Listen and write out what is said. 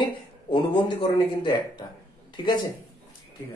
অনুবন্ধীকরণী কিন্তু একটা, ঠিক আছে, ঠিক আছে।